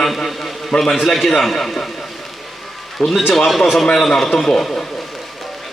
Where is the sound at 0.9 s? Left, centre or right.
Centre.